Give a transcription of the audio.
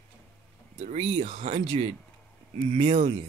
300 million.